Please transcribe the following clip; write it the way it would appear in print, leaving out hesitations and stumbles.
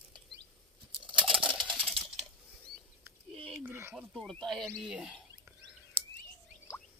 ये ग्रिपर तोड़ता है अभी ये।